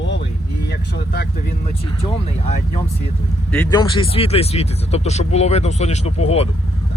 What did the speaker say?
І якщо так, то він вночі темний, а днем світлий. І днем ще й світлий світиться, тобто, щоб було видно в сонячну погоду.